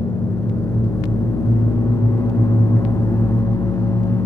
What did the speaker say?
(no speech)